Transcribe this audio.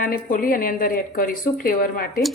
આને ફોલી અને અંદર એડ કરીશું ફ્લેવર માટે.